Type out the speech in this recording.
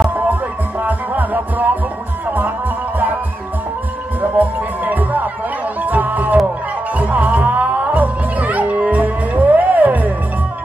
พร้อมด้วยทีมงานวิพากษ์รับรองของคุณสมานคุณจันทร์ ระบบเสียงเอกราบพระยนต์สาว อ้าว